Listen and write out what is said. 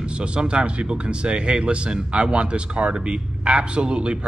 So sometimes people can say, hey, listen, I want this car to be absolutely